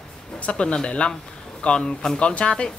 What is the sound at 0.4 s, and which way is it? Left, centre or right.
Speech, left.